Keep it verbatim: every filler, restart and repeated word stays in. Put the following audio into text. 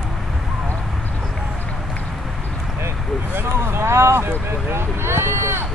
Hey, you ready for something over there, man?